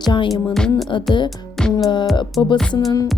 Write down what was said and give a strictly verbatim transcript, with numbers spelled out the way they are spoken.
Can Yaman'ın adı babasının.